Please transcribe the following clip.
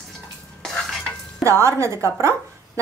அது ஆறுனதுக்கப்புறம்.